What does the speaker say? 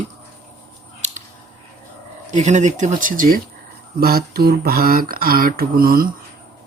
এখানে দেখতে পাচ্ছি যে 72 ভাগ 8 গুণন।